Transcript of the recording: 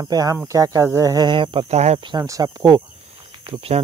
पे हम क्या कर रहे हैं पता है फ्रेंड्स आपको? तो फ्रेंड्स।